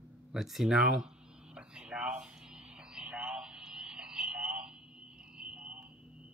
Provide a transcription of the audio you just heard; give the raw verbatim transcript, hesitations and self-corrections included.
Let's see now. Let's see now.